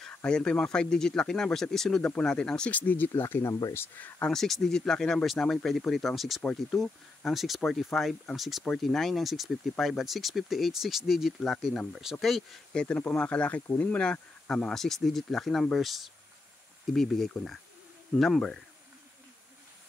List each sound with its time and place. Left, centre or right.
0.1 s speech: centre
2.7 s speech: left
4.2 s speech: centre
12.7 s speech: centre
14.5 s speech: centre